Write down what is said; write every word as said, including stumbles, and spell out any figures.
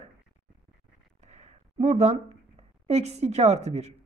Buradan eksi iki artı bir.